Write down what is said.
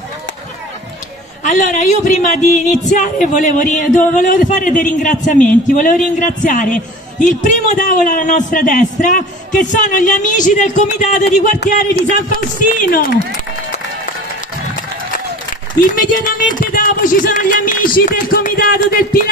Allora, io prima di iniziare volevo fare dei ringraziamenti. Volevo ringraziare il primo tavolo alla nostra destra, che sono gli amici del comitato di quartiere di San Faustino. Immediatamente dopo ci sono gli amici del comitato del Pilato.